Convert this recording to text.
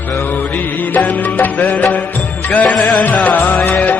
Gauri Nandan Gananayak.